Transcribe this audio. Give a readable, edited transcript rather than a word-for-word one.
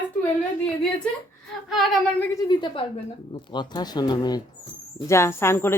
12-এ দিয়ে দিয়েছে, আর আমার মেয়ে কিছু দিতে পারবে না। কথা শোনো মেয়ের, যা স্নান করে।